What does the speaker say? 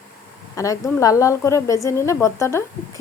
আর একদম লাল লাল করে বেজে নিলে ভর্তাটা।